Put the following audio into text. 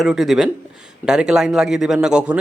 Priority দিবেন, direct line লাগিয়ে দিবেন না কখনো।